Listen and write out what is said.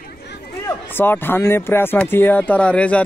Shirt हान्ने प्रयासमा थिए तर रेजर।